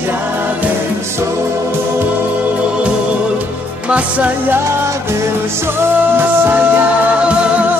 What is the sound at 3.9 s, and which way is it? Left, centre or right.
Music, right.